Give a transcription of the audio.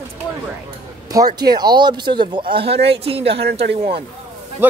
It's Blu-ray. Part 10, all episodes of 118 to 131. Look.